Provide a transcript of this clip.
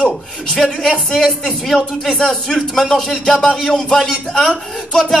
Je viens du RCS, t'essuyant toutes les insultes. Maintenant j'ai le gabarit, on me valide un. Toi t'es